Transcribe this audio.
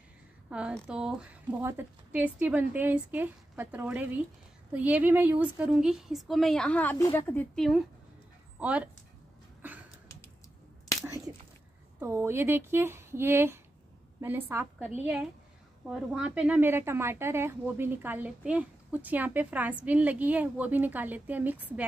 तो बहुत टेस्टी बनते हैं इसके पतरोड़े भी। तो ये भी मैं यूज़ करूँगी। इसको मैं यहाँ अभी रख देती हूँ। और तो ये देखिए, ये मैंने साफ़ कर लिया है। और वहाँ पे ना मेरा टमाटर है वो भी निकाल लेते हैं। कुछ यहाँ पे फ्रांसबीन लगी है वो भी निकाल लेते हैं। मिक्स।